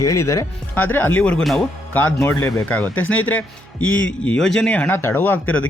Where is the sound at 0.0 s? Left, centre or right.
Centre.